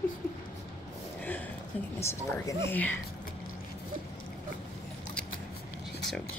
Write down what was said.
Look at Mrs. Burgundy. She's so cute.